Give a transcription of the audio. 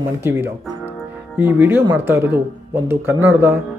Manki vlog. ಈ video ಮಾಡ್ತಾ ಇರೋದು ಒಂದು ಕನ್ನಡದ.